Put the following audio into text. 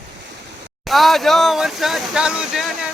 આ જો વરસાદ ચાલુ છે અને.